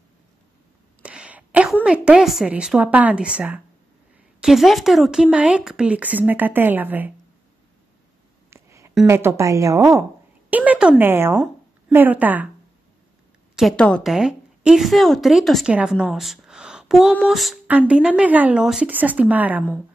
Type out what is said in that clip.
Έχουμε 4, του απάντησα. Και δεύτερο κύμα έκπληξης με κατέλαβε. Με το παλιό ή με το νέο, με ρωτά. Και τότε ήρθε ο τρίτος κεραυνός, που όμως αντί να μεγαλώσει τη σαστιμάρα μου,